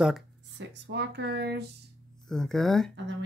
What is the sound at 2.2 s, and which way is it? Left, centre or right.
Speech, centre.